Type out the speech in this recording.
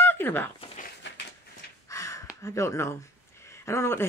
Talking about? I don't know. I don't know what the